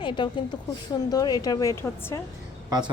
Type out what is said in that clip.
এটাও কিন্তু খুব সুন্দর। এটার ওয়েট হচ্ছে 5।